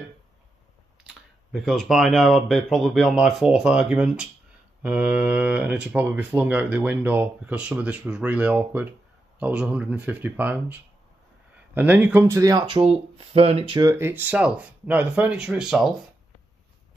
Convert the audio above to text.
Because by now I'd probably be on my fourth argument, and it'd probably be flung out the window because some of this was really awkward. That was £150. And then you come to the actual furniture itself. Now, the furniture itself,